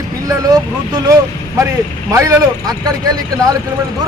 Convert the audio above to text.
పిల్లలు, వృద్ధులు, మరి మహిళలు అక్కడికి వెళ్ళి ఇక్కడ 4 కిలోమీటర్ల దూరం.